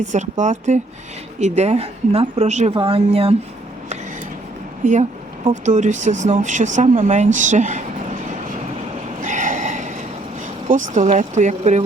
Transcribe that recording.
Зарплати йде на проживання. Я повторюся знов, що саме менше по столету, як.